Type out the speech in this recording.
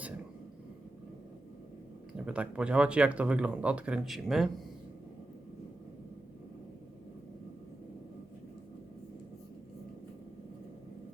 Żeby tak podziałać, jak to wygląda. Odkręcimy.